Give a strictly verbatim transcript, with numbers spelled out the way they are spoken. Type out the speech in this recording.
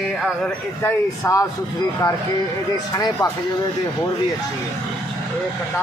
अगर इदां ही साफ सुथरी करके एह्दे सने पक जावे ते होर भी अच्छी है। एह् कट्टा।